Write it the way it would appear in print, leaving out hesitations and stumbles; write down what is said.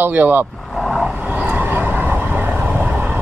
Wir haben.